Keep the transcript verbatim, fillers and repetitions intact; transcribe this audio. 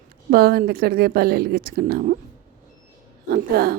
బాగుంది. ఇక్కడ దీపాలు వెలిగించుకున్నాము. అంతా.